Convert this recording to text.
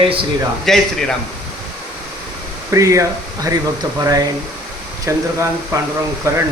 जय श्रीराम. जय श्रीराम. प्रिय हरिभक्त परायण चंद्रकांत पांडुरंग.